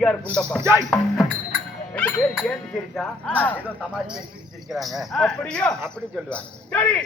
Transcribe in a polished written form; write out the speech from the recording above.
புண்டப்பா. ரெண்டு பேரும் சேர்ந்து சிரிச்சா ஏதோ தமாஷ் பேசி சிரிக்கிறாங்க அப்படியா? அப்படின்னு சொல்லுவாங்க. சரி.